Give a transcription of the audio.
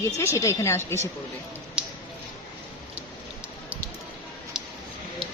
গেছে সেটা এখানে এসে পড়বে।